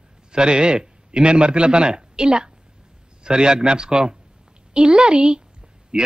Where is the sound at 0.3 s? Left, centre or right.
Right.